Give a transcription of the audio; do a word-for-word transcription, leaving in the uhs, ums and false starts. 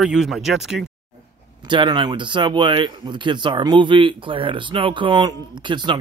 Used my jet ski. Dad and I went to Subway. The kids saw a movie. Claire had a snow cone. Kids snuck.